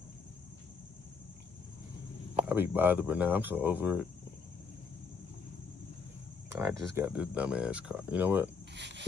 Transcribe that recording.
I be bothered, but now I'm so over it. And I just got this dumbass car. You know what?